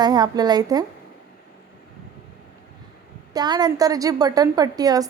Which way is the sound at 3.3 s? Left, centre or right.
Centre.